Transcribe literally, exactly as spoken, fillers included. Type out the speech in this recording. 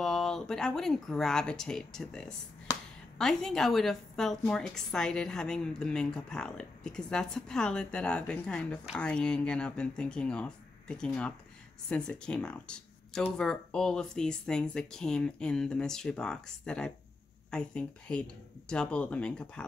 But I wouldn't gravitate to this. I think I would have felt more excited having the Minka palette, because that's a palette that I've been kind of eyeing and I've been thinking of picking up since it came out. Over all of these things that came in the mystery box that I, I think paid double the Minka palette.